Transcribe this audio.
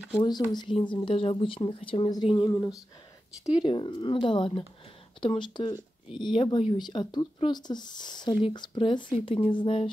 Пользовалась линзами, даже обычными, хотя у меня зрение минус 4, ну да ладно. Потому что я боюсь. А тут просто с Алиэкспресса, и ты не знаешь.